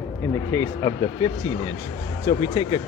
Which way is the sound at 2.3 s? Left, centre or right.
Centre.